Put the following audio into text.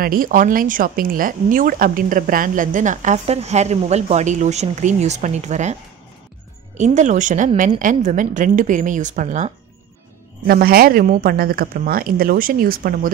முன்னாடி online ஷாப்பிங்கில் nude அப்படின்ற பிராண்ட்லேருந்து நான் after hair removal body lotion cream use பண்ணிட்டு வரேன். இந்த லோஷனை men and women ரெண்டு பேருமே யூஸ் பண்ணலாம். நம்ம ஹேர் ரிமூவ் பண்ணதுக்கப்புறமா இந்த லோஷன் யூஸ் பண்ணும்போது